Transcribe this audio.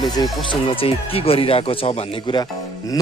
चाहिँ कोसँग चाहिँ के गरिरहेको छ भन्ने कुरा।